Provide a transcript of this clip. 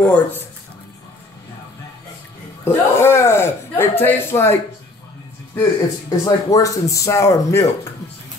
Schwartz. It tastes like, dude, it's like worse than sour milk.